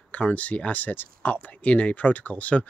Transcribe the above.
currency assets up in a protocol. So